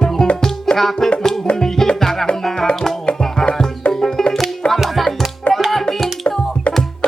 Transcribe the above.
সাথে তুমি দাঁড়াও না ও ভাই। এটা কিন্তু।